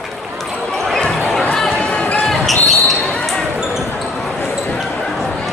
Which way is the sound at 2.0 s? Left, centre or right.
Left.